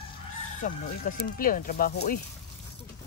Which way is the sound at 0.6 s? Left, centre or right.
Left.